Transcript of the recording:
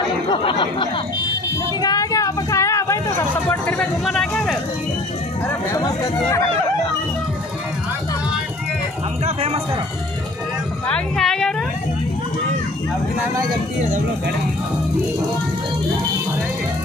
क्योंकि कहा क्या अब कहा है भाई तो सब सपोर्ट करके घूमना क्या रे। अरे फेमस कर दिया हमका फेमस करो। आगे कहा गया रे? अब ना ना जल्दी है सब लोग खड़े हैं।